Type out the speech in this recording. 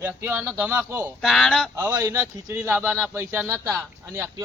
એક્ટિવાનો ધમાકો. તાણ. હવે એના ખીચડી લાવવાના પૈસા નતા અને એક્ટિવા.